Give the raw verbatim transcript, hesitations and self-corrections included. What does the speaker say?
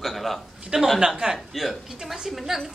Bukan kalah. Kita memenangkan. Ya. Kita masih menang.